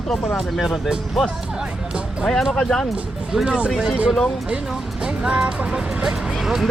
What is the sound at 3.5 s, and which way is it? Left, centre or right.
Speech, right.